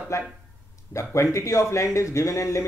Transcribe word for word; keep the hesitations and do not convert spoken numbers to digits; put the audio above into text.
Supply. The quantity of land is given and limited.